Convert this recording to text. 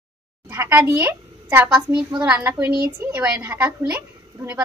ঢাকা দিয়ে 4-5 মিনিট মতো রান্না করে নিয়েছি। এবারে ঢাকা খুলে ধনেপাতা।